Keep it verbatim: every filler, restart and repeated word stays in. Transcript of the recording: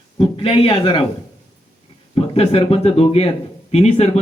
कुठल्याही आजारावर फक्त सरपंच दोघे आहेत, तिन्ही सरपंच.